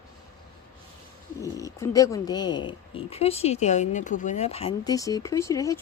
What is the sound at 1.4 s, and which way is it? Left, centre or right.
Speech, centre.